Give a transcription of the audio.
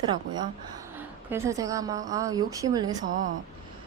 더라고요. 그래서 제가 막 욕심을 내서.